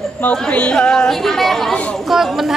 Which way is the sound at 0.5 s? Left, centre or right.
Centre.